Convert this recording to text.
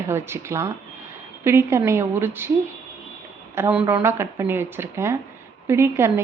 வச்சுக்கலாம். பிடிக்கரணையை உரித்து ரவுண்ட் ரவுண்டாக கட் பண்ணி வச்சுருக்கேன். பிடிக்கரணை.